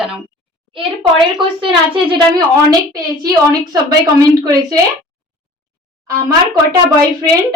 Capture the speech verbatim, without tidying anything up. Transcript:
জানাও। এর পরের কোশ্চেন আছে যেটা আমি অনেক পেয়েছি, অনেক সবাই কমেন্ট করেছে, আমার কটা বয়ফ্রেন্ড।